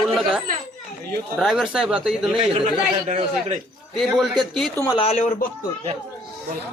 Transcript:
बोललं का ड्रायव्हर साहेब आता इथं नाही येत ते. ते बोलतात की तुम्हाला आल्यावर बघतो.